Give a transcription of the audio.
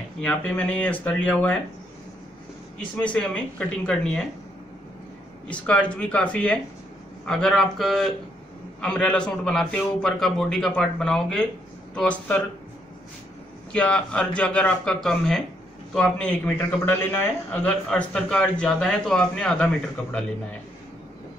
यहाँ पे मैंने ये अस्तर लिया हुआ है, इसमें से हमें कटिंग करनी है। इसका अर्ज भी काफ़ी है। अगर आपका अम्ब्रेला सूट बनाते हो, ऊपर का बॉडी का पार्ट बनाओगे तो अस्तर क्या अर्ज अगर आपका कम है तो आपने 1 मीटर कपड़ा लेना है। अगर अस्तर का अर्ज ज़्यादा है तो आपने आधा मीटर कपड़ा लेना है।